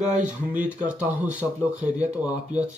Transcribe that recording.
Guys, उम्मीद करता हूँ सब लोग खैरियत और आफियत।